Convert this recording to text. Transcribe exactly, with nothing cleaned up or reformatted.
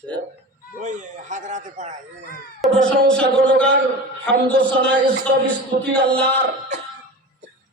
ওই হাতরাতে পাড়ায়। প্রশংসা, গুণগান, হামদ, সানা, স্তব, স্তুতি আল্লাহর।